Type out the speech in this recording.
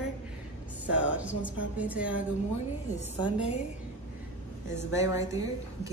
So I just want to pop in and tell y'all good morning. It's Sunday. It's Bay right there.